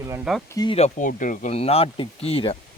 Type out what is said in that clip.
இல்லைண்டா கீரை போட்டிருக்கணும், நாட்டு கீரை.